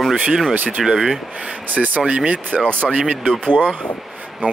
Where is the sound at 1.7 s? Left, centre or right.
Right.